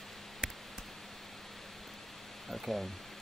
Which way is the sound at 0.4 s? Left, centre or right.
Right.